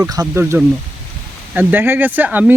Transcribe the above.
খাদ্যের জন্য। দেখা গেছে আমি।